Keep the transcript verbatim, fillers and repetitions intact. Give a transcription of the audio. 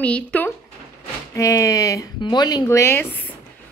Palmito, é, molho inglês.